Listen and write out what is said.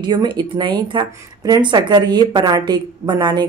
Video में इतना ही था। फ्रेंड्स, अगर ये पराठे बनाने